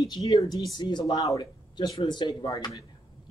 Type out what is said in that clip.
Each year DC is allowed, just for the sake of argument,